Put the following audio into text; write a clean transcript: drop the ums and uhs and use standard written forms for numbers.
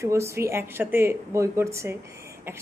শুভশ্রী একসাথে বই করছে।